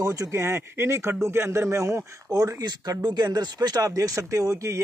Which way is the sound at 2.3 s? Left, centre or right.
Right.